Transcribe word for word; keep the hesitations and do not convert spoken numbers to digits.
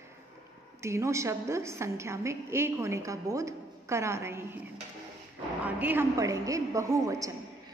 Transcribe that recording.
तीनों शब्द संख्या में एक होने का बोध करा रहे हैं। आगे हम पढ़ेंगे बहुवचन।